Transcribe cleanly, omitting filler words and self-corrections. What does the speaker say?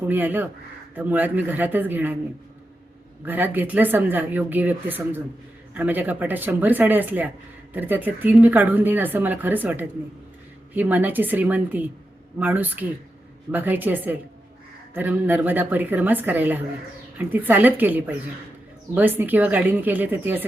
कोणी आलं तर मुळात मी घरातच घेणार नाही. घरात घेतलं समजा योग्य व्यक्ती समजून आणि माझ्या कपाटात 100 साड्या असल्या तर त्यातल्या 3 मी काढून देईन असं मला खरंच वाटत नाही. ही मनाची श्रीमंती, माणुसकी बघायची असेल तर नर्मदा परिक्रमाच करायला हवी आणि ती चालत केली पाहिजे. बसने किंवा गाडीने केले तर ते असं.